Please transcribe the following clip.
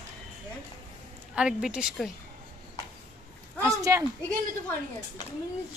আরেক ব্রিটিশ কই আসছেন? এখানে তো পানি আছে, তুমি।